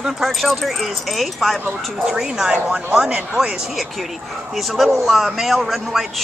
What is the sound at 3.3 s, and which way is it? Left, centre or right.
Speech, centre.